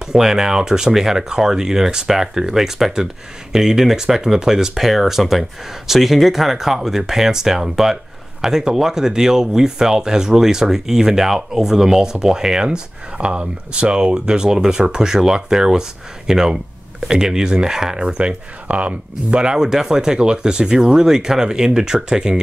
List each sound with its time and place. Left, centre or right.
0.0 s speech: centre
12.6 s speech: right